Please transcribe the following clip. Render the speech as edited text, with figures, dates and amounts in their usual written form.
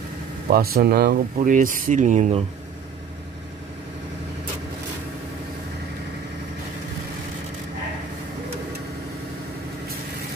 Passando água por esse cilindro.